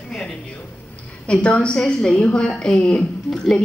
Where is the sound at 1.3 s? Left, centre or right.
Centre.